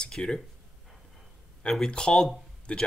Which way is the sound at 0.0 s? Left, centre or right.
Centre.